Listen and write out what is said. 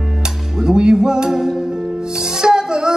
When we were 7.